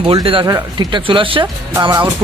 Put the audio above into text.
Voltage আসা ঠিকঠাক চলে আসছে, আর আমার আউটপুট।